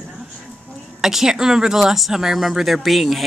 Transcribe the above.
I can't remember the last time I remember there being